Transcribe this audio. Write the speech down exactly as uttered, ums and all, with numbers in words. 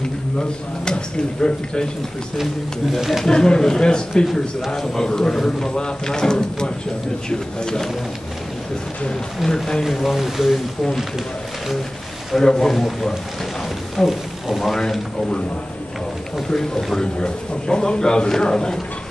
Most, most of his reputation precedes him, but he's one of the best speakers that I've ever heard in my life, and I've heard a bunch of them. So, it's it's entertaining along with very informative. Very- I got one more question. Oh, On Ryan over in, uh, Oak Ridge. Oak Ridge, yeah. Okay. Some of those guys are here, I think.